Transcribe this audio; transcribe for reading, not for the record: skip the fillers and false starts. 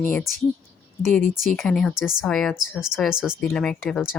নিয়েছি। দিয়ে দিচ্ছি এখানে হচ্ছে সয়া সস দিলাম 1 টেবিল।